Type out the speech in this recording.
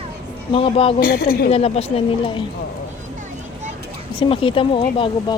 Mga bago na itong pinalabas na nila eh. Kasi makita mo, oh, bago-bago.